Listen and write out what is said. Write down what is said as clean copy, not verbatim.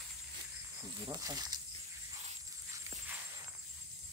Аккуратно.